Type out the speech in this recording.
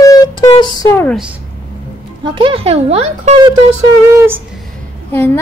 Corythosaurus. Okay, I have one Corythosaurus, and